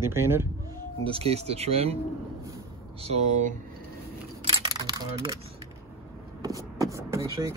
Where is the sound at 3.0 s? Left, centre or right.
Right.